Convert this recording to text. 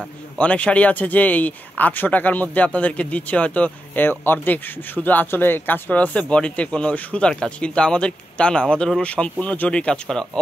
অনেক শাড়ি আছে যে এই 800 টাকার মধ্যে আপনাদেরকে দিচ্ছে, হয়তো অর্ধেক শুধু আঁচলে কাজ করা আছে, বডিতে কোনো সুতার কাজ, কিন্তু আমাদের তা না, আমাদের হলো সম্পূর্ণ জরির কাজ করা।